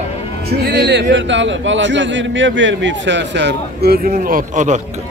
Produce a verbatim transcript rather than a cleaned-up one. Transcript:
İrili, xırdalı, balacalı. iki yüz iyirmiyə verməyib səhər-səhər özünün ad, ad haqqı.